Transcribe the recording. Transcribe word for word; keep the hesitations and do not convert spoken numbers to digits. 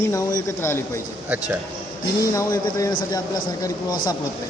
नावं एकत्र आली पाहिजे. अच्छा. तिन्ही नावं एकत्र येण्यासाठी आपल्याला सरकारी पुरावा सापडत नाही.